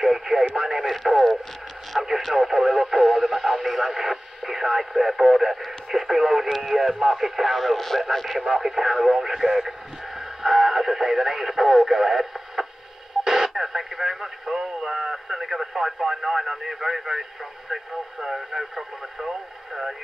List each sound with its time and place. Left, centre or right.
0.0 s radio: centre
0.6 s speech: centre
1.0 s radio: centre
2.0 s speech: centre
8.1 s speech: centre
8.5 s speech: centre